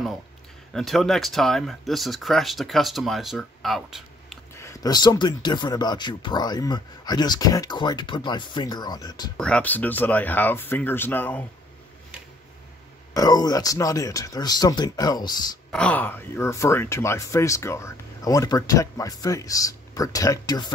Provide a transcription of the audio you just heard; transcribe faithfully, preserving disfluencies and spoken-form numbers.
Until next time, this is Crash the Customizer, out. There's something different about you, Prime. I just can't quite put my finger on it. Perhaps it is that I have fingers now? Oh, that's not it. There's something else. Ah, you're referring to my face guard. I want to protect my face. Protect your face.